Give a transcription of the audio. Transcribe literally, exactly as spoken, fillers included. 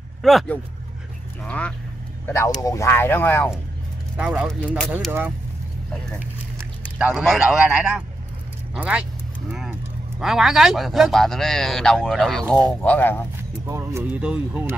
Rồi. Dùng. Đó. Cái đầu tôi còn dài đó phải không? Tao đậu dừng đậu thử được không? Đấy, đây. Trời tôi mới đậu ra nãy đó. Ok. Ừ. Ngoài ngoài cái. Bà tôi nói đầu đậu vừa khô rõ ràng không? Khô vừa tôi vừa khô nè.